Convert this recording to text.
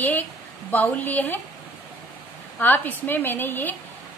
ये एक बाउल लिए हैं, आप इसमें मैंने ये